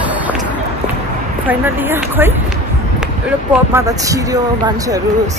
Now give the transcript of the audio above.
Finally यहाँ खै एउटा पबमा त छिर्यो मान्छेहरू।